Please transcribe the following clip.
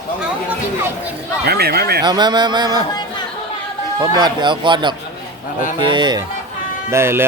มาแม่ มาแม่ เอามา มา มา มา พ่อมอดเอาก่อนดอก โอเค ได้แล้ว